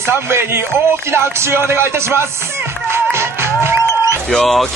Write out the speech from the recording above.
3名に大きな拍手をお願いいたします。いやー。